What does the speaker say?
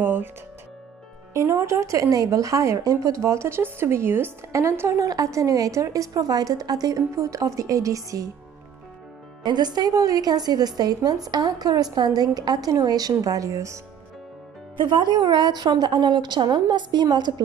Volt. In order to enable higher input voltages to be used, an internal attenuator is provided at the input of the ADC. In this table you can see the statements and corresponding attenuation values. The value read from the analog channel must be multiplied